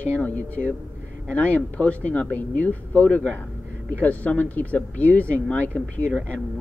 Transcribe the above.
Channel, YouTube, and I am posting up a new photograph because someone keeps abusing my computer and